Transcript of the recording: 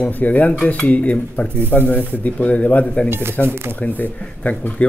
Conocía de antes y participando en este tipo de debate tan interesante con gente tan cultivada.